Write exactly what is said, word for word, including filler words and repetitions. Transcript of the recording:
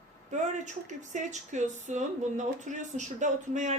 Böyle çok yükseğe çıkıyorsun. Bununla oturuyorsun. Şurada oturma yerleri.